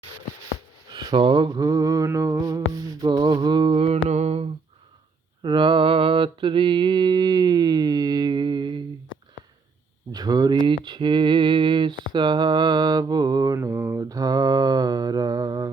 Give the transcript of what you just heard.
সঘন গহন রাত্রি, ঝরিছে শ্রাবণ ধারা।